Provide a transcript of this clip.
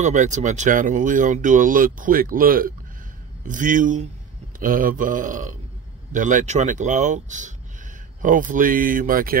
Welcome back to my channel. We're gonna do a little quick look view of the electronic logs. Hopefully my camera.